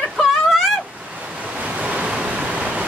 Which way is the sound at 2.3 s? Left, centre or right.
Centre.